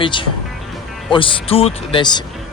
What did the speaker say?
Ось тут десь.